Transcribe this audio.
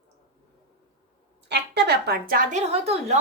একটা ব্যাপার, যাদের হয়তো।